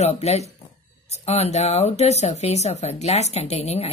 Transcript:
Droplets on the outer surface of a glass containing